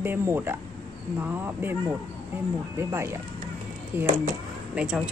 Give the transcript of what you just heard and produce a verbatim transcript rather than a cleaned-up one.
B một ạ. Nó B một, B một, B bảy ạ. Thì mẹ cháu.